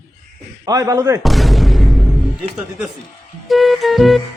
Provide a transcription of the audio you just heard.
হয় ভালো দে। জি উস্তাদ, দিতেছি।